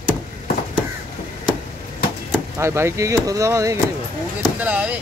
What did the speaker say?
ආයි බයික් එකේ ගියොත් ඔත තමයි නේ කෙලින්ම. ඌරුවෙත් ඉඳලා ආවේ.